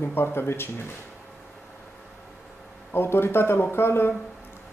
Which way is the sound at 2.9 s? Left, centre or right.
Left.